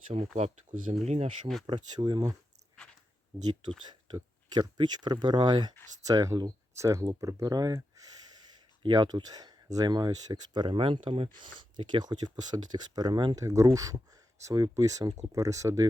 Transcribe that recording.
Цьому клаптику землі нашому працюємо. Дід тут то кирпич прибирає, цеглу прибирає. Я тут займаюся експериментами, як я хотів посадити експерименти, грушу свою писанку пересадив.